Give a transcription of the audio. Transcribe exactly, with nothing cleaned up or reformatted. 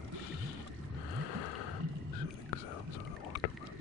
Soothing sounds of the water.